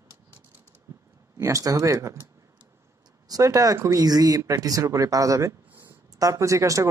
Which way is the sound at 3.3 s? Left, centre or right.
Right.